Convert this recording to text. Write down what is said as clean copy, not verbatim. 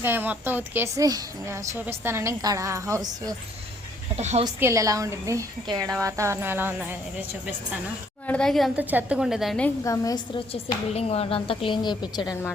ఇంకా మొత్తం ఉతికేసి ఇంకా చూపిస్తానండి. ఇంకా ఆడ హౌస్, అటు హౌస్కి వెళ్ళి ఎలా ఉండిద్ది, ఇంకా ఇక్కడ వాతావరణం ఎలా ఉందో ఇది చూపిస్తాను. వాడి దగ్గర అంతా చెత్తగా ఉండేదండి. ఇంకా మేస్త్రి వచ్చేసి బిల్డింగ్ అంతా క్లీన్ చేయించాడు అనమాట.